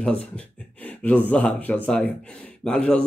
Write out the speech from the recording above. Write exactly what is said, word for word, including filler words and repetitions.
جزار جزائر مع الجزائر.